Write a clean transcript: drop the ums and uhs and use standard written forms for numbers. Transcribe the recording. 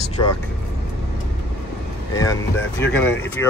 Truck. And if you're